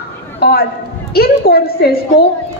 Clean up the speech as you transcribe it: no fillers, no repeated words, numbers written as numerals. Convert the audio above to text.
और इन कोर्सेज को।